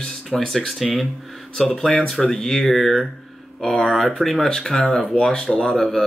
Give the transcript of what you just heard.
2016. So the plans for the year are I pretty much kind of watched a lot of